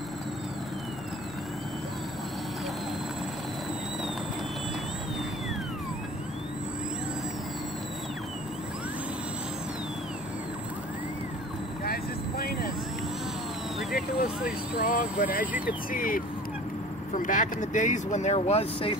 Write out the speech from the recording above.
Guys, this plane is ridiculously strong, but as you can see from back in the days when there was safe